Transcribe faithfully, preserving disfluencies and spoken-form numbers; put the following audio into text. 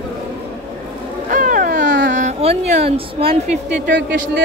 Ah, onions, one fifty Turkish lira.